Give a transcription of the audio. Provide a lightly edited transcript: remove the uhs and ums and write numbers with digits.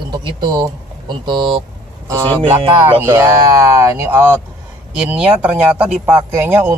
Untuk itu, untuk belakang. Ya, ini out. Innya ternyata dipakainya.